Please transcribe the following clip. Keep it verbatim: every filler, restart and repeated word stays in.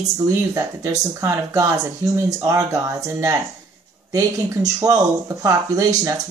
Believe that, that there's some kind of gods, that humans are gods, and that they can control the population. That's